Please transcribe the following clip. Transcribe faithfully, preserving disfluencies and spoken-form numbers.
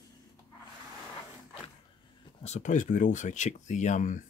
I suppose we could also check the um,